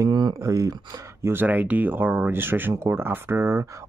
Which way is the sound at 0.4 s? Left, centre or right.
Right.